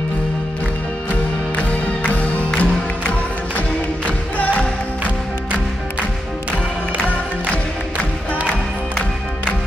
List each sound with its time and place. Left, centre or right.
1.6 s music: left
4.4 s music: left